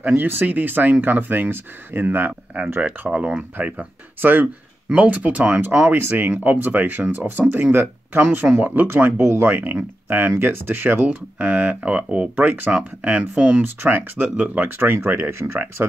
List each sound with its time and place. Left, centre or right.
0.0 s speech: right
3.1 s speech: right
4.2 s speech: right
5.9 s speech: right
9.2 s speech: right
9.5 s speech: right
9.8 s speech: right
11.1 s speech: right
12.4 s speech: right
13.0 s speech: right
13.8 s speech: right
14.8 s speech: right